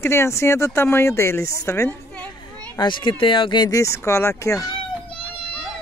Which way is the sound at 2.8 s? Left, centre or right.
Left.